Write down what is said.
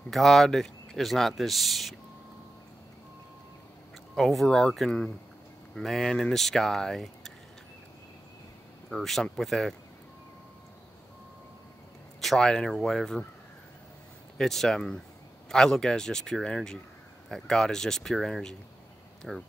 God is not this overarching man in the sky or something with a trident or whatever. It's I look at it as just pure energy. God is just pure energy, or